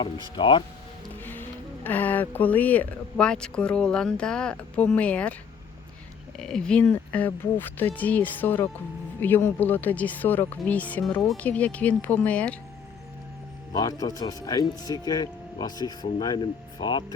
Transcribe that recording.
Starb, Коли батько Роланда помер, він був тоді 40, йому було тоді 48 років, як він помер. War das das Einzige, was ich von meinem Vater